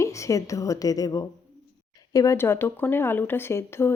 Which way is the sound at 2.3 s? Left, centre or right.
Left.